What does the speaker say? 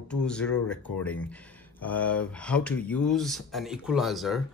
2-0 recording. How to use an equalizer.